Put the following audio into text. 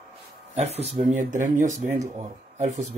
1700 درهم، 170 الاورو. 1700.